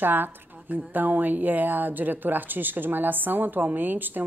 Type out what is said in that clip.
Teatro. Então, é a diretora artística de Malhação atualmente, tem